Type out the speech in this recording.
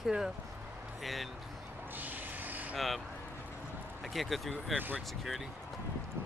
Cool. And I can't go through airport security.